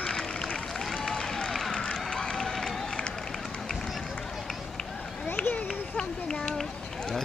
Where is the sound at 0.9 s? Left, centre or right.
Centre.